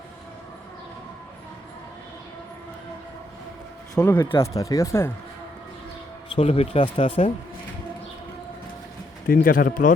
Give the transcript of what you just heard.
16 fit রাস্তা, ঠিক আছে, 16 ফিট রাস্তা আছে, 3 কাঠার প্লট।